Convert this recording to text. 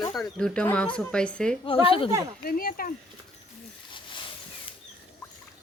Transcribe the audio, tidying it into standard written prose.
দুটো মাছও পাইছে।